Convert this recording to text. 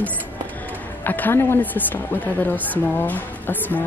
I kind of wanted to start with a small